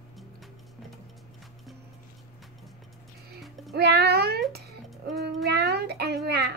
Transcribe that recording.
Round, round, and round.